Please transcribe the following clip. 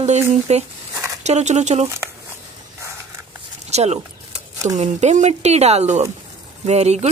दो इन पे। चलो चलो चलो चलो, तुम इन पे मिट्टी डाल दो अब। Very good.